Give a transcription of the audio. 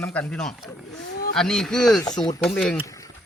น้ำกันพี่น้อง อันนี้คือสูตรผมเอง